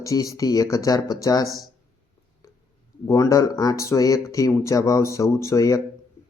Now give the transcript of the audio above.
25થી 1050. ગોંડલ 801થી ઊંચા ભાવ 1401.